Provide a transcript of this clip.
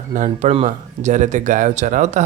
નાનપણમાં જ્યારે તે ગાયો ચરાવતા.